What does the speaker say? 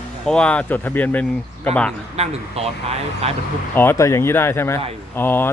เพราะว่าจดทะเบียนเป็นกระบะ นั่งหนึ่งตอนท้ายบรรทุก อ๋อแต่อย่างนี้ได้ใช่ไหม ได้อยู่ อ๋อ